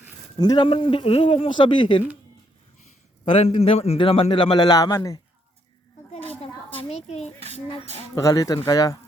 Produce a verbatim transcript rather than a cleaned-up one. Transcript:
Hindi naman, hindi, huwag mo sabihin. Para hindi, hindi naman nila malalaman eh. Pagalitan po kami kaya nag Pagalitan kaya.